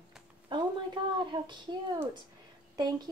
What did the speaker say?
Oh my God, how cute. Thank you.